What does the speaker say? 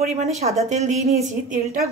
পরিমাণে সাদা তেল দিয়ে নিয়েছি। তেলটা